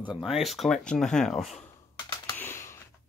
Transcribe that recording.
It's a nice collection to have.